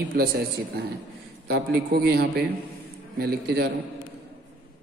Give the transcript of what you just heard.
Plus S जितना है। तो आप लिखोगे यहाँ पे, मैं लिखते जा रहा हूँ।